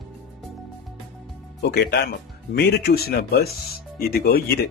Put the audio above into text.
Okay, time up. మీరు చూసిన bus ఇదిగో ఇదే.